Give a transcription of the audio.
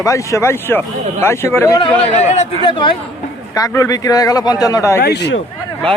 2200, 2200, 2200 করে বিক্রি হয়ে গেল। কাঁকরোল বিক্রি হয়ে গেল 55 টাকা কেজি।